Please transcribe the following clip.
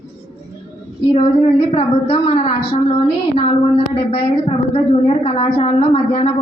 ఈ రోజు నుండి ప్రభుత్వం మన రాష్ట్రంలోని 475 ప్రభుత్వ జూనియర్ కళాశాలలో మధ్యాహ్న.